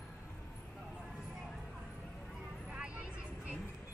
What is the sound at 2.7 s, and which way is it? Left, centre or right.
Vehicle, centre.